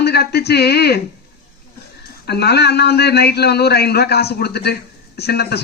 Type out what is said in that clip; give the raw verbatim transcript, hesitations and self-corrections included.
வந்து கத்துச்சு. அதனால அண்ணா வந்து நைட்ல வந்து ஒரு ஐநூறு ரூபாய் காசு கொடுத்துட்டு சின்னத்தை.